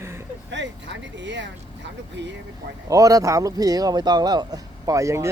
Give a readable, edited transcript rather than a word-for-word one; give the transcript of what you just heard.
เฮ้ยถามที่ดีอะถามลูกผีไปปล่อยไหน โอ้ถ้าถามลูกพี่ก็ไม่ต้องแล้ว ปล่อยอย่างเดียว